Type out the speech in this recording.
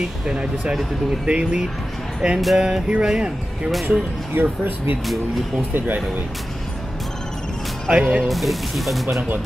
Then I decided to do it daily, and here I am. Here I am. So, your first video, you posted right away? O pinag-isipan mo pa ng konti?